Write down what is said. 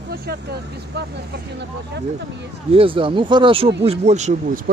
Площадка, бесплатная спортивная площадка там есть. Есть, да. Ну хорошо, пусть больше будет.